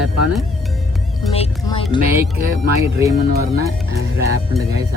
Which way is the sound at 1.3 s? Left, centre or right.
Left.